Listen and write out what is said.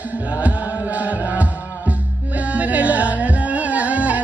ไม่เป็นเลยเหรอ